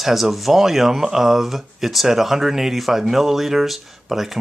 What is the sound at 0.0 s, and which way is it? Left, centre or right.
Speech, centre.